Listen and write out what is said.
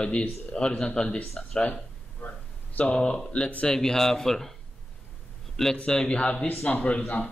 This horizontal distance, right? Right. So let's say we have this one, for example.